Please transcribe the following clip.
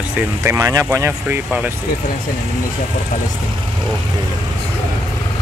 Palestine. Temanya pokoknya Free Palestine. Free Palestine, Indonesia for Palestine. Oke.